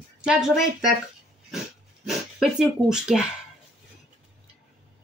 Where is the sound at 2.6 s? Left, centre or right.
Centre.